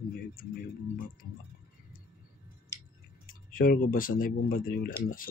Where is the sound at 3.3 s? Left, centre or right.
Left.